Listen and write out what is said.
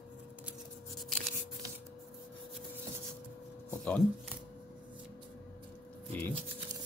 Botón. Y.